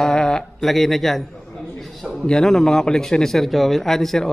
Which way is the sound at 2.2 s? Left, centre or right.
Centre.